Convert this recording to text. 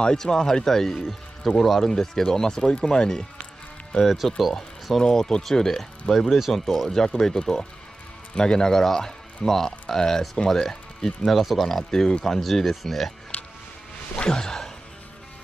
一番入りたいところあるんですけど、まあ、そこ行く前に、ちょっとその途中でバイブレーションとジャークベイトと投げながら、まあ、そこまで流そうかなっていう感じですね。よいしょ。